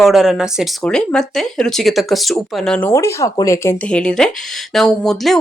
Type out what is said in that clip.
ಪೌಡರನ್ನು ಸೇರಿಸ್ಕೊಳ್ಳಿ. ಮತ್ತು ರುಚಿಗೆ ತಕ್ಕಷ್ಟು ಉಪ್ಪನ್ನು ನೋಡಿ ಹಾಕೊಳ್ಳಿ. ಯಾಕೆ ಅಂತ ಹೇಳಿದರೆ ನಾವು ಮೊದಲೇ.